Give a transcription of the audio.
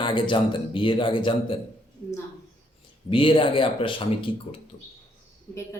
আগে জানতেন? বিয়ের আগে জানতেন? না। বিয়ের আগে আপনার স্বামী কি করত? বেকার।